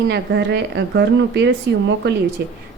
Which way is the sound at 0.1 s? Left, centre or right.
Right.